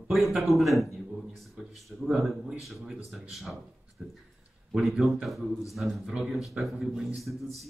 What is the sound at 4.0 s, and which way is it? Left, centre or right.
Speech, right.